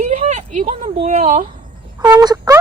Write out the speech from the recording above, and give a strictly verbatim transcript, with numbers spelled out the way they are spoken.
이거는 뭐야? 하양 색깔?